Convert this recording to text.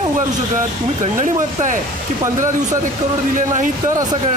उभारू शकत. तुम्ही खंडणी मागताय की 15 दिवसात 1 करोड दिले नाही तर असं.